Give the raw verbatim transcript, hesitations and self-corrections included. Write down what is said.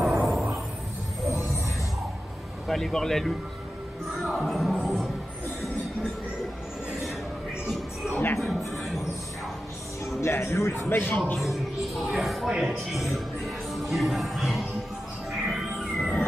On va aller voir la loot. La, la loot magique.